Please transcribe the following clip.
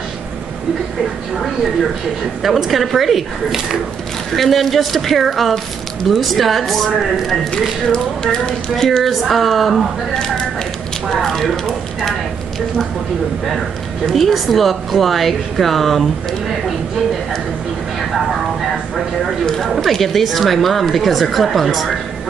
You could fit three of your kitchen. That one's kind of pretty. And then just a pair of blue studs. Want an additional family space? Here's, Look at that fireplace. Wow. Beautiful. Stunning. This must look even better. These look like, But even if we did this house, we'd beat the pants off our old house. I can't argue with that one. I might give these to my mom because they're clip-ons.